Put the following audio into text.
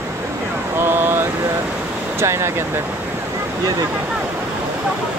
और चाइना के अंदर। ये देखें।